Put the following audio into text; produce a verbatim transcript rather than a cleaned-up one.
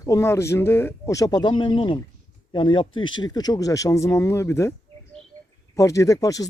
Onun haricinde o çapadan memnunum. Yani yaptığı işçilik de çok güzel. Şanzımanlı bir de. Parça, yedek parçası.